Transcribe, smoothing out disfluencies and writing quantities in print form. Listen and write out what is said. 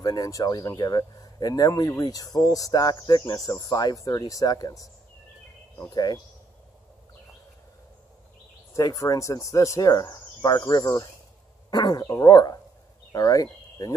Of an inch, I'll even give it. And then we reach full stock thickness of 5/32. Okay. Take, for instance, this here, Bark River Aurora. All right. Then